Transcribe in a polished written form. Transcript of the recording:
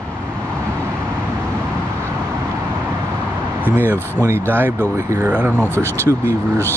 He may have, when he dived over here, I don't know if there's two beavers.